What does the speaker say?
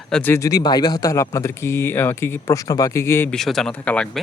যে যদি ভাইবা হয় তাহলে আপনাদের কি কি প্রশ্ন বা কী কী বিষয় জানা থাকা লাগবে।